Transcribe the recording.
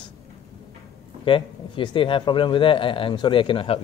Okay, if you still have problem with that, I'm sorry I cannot help you.